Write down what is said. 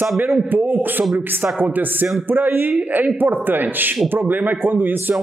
Saber um pouco sobre o que está acontecendo por aí é importante. O problema é quando isso é